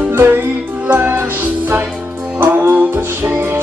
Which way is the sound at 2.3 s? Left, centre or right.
Right.